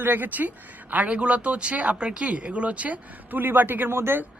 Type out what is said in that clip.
রেখেছি। আর এগুলো তো হচ্ছে আপনার কি, এগুলো হচ্ছে তুলি বাটিকের মধ্যে।